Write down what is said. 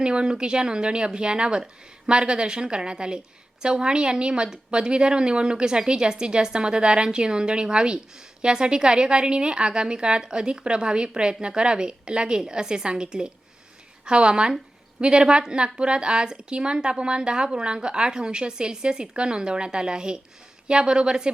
निवडणुकीच्या नोंदणी अभियानावर मार्गदर्शन करण्यात आले. चव्हाण यांनी पदवीधर निवडणुकीसाठी जास्तीत जास्त मतदारांची नोंदणी व्हावी यासाठी कार्यकारिणीने आगामी काळात अधिक प्रभावी प्रयत्न करावे लागेल असे सांगितले. हवामान. विदर्भात नागपुरात आज किमान तापमान 10.8 अंश सेल्सिअस इतकं नोंदवण्यात आलं आहे. याबरोबरचे.